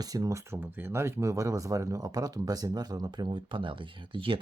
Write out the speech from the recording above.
Постійному струмові. Навіть ми варили зварювальним апаратом без інвертора напряму від панелей. Є.